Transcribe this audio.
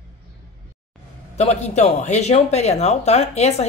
Estamos aqui então, ó, região perianal, tá? Essa